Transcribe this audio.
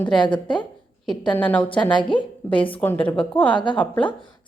ಆಗುತ್ತೆ. ಹಿಟ್ಟನ್ನು ನಾವು ಚೆನ್ನಾಗಿ ಬೇಯಿಸ್ಕೊಂಡಿರಬೇಕು, ಆಗ ಹಪ್ಪಳ.